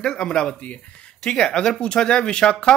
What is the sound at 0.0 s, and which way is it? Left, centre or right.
Speech, centre.